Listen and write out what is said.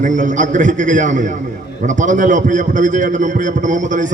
ജനങ്ങൾ ആഗ്രഹിക്കുകയാണ്. ഇവിടെ പറഞ്ഞല്ലോ പ്രിയപ്പെട്ട വിജയേട്ടനും പ്രിയപ്പെട്ട മുഹമ്മദ് അലി.